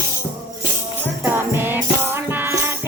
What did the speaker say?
તમે કોના?